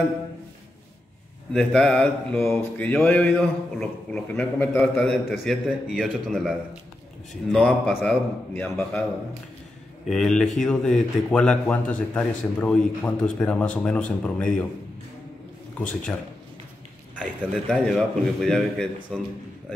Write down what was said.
Los que yo he oído, o los que me han comentado, están entre 7 y 8 toneladas. Sí. No han pasado ni han bajado, ¿eh? El ejido de Tecuala, ¿cuántas hectáreas sembró y cuánto espera más o menos en promedio cosechar? Ahí está el detalle, ¿verdad? Porque pues ya ven que son...